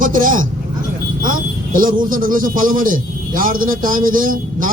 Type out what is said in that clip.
ಗೊತ್ತೀರಾ? ಎಲ್ಲ rules and regulation follow ಮಾಡಿ. 2 ದಿನ ಟೈಮ್ ಇದೆ.